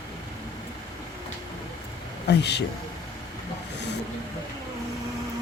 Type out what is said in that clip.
Ay, shit.